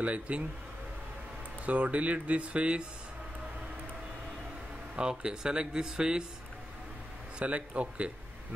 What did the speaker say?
I think. So delete this face. Okay, select this face, select OK.